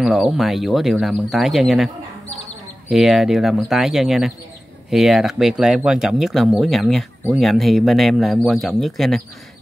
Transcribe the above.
Lỗ mài dũa đều làm bằng tay cho nghe nè. Thì đều làm bằng tay cho nghe nè. Thì đặc biệt là em quan trọng nhất là mũi ngạnh nha. Mũi ngạnh thì bên em là em quan trọng nhất nha nè.